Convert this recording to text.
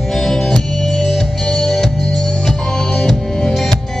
(no speech)